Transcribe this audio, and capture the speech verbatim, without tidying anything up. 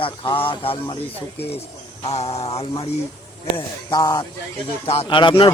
খাট, আলমারি, শোকেস, আলমারি, হ্যাঁ, তাক, এই যে তাক। আর আপনার।